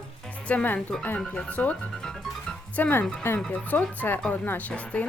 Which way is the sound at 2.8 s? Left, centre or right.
Left.